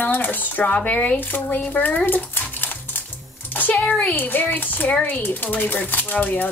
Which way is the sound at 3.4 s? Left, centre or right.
Left.